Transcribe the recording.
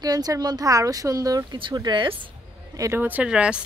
সিকোয়েন্সের মধ্যে আরো সুন্দর কিছু ড্রেস। এটা হচ্ছে ড্রেস।